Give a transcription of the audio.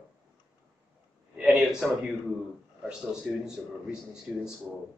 Some of you who are still students or who are recently students will